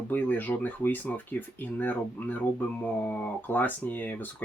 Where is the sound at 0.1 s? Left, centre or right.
Left.